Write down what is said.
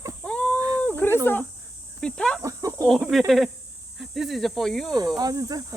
그래서 비타? 오메. This is for you. 아, 진짜?